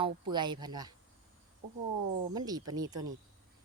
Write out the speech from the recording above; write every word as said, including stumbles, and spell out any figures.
าเปื่อยพันว่า โอ้โหมันดีปานนี้ตัวนี้